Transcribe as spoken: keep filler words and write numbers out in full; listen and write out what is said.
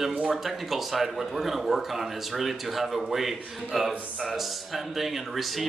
The more technical side, what we're gonna work on is really to have a way of uh, sending and receiving.